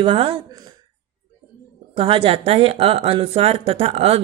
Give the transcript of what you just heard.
विवाह कहा जाता है। अनुसार तथा।